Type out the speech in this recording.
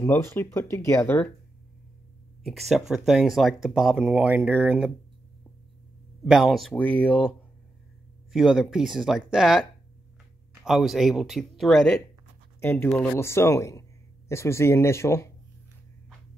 Mostly put together, except for things like the bobbin winder and the balance wheel, a few other pieces like that. I was able to thread it and do a little sewing. This was the initial.